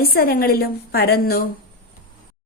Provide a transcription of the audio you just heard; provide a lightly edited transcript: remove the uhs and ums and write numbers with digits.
പരിസരങ്ങളിലും പരന്നു.